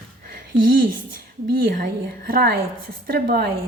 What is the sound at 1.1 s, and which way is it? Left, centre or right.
A woman's voice, right.